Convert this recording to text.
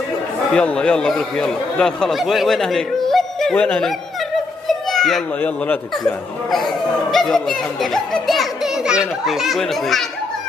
يلا يلا بركي يلا. لا خلص، وين أهلك؟ وين أهلك؟ يلا يلا لا تبكي يعني. يلا الحمد لله. وين أختك؟ وين أختك؟